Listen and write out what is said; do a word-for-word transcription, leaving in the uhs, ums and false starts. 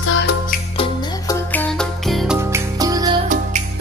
Stars, they're never gonna give you love.